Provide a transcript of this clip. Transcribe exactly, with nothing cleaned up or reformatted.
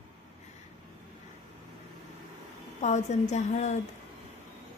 पाव चमचा हळद.